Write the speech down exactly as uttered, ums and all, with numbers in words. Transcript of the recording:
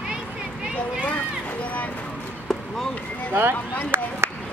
So we work, and then, and then Right. on Monday.